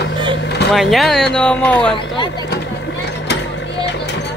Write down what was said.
Mañana ya no vamos a aguantar.